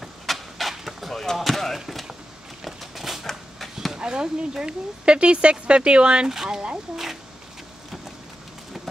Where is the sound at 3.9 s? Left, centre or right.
Centre.